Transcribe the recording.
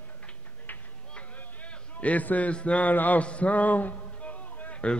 This is not our song.